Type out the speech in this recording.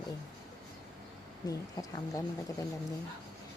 เอง นี่ถ้าทำแล้วมันก็จะเป็นแบบนี้